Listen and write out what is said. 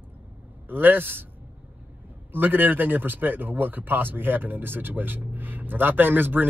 Let's look at everything in perspective of what could possibly happen in this situation. Because I think Miss Brittany